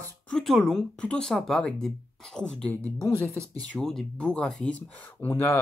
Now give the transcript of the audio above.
Plutôt long, plutôt sympa, avec je trouve des bons effets spéciaux, des beaux graphismes. On a